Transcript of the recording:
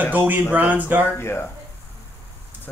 A golden bronze dark. Yeah.